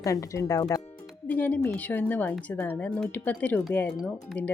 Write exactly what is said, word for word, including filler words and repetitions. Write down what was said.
കണ്ടിട്ടുണ്ടാവും. ഇത് ഞാൻ മീഷോയിൽ നിന്ന് വാങ്ങിച്ചതാണ്. നൂറ്റിപ്പത്ത് രൂപയായിരുന്നു ഇതിന്റെ.